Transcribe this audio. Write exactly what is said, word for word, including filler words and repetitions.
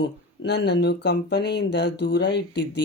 ನನ್ನನ್ನು ಕಂಪನಿಯಿಂದ ದೂರ ಇಟ್ಟಿದ್ದೀ.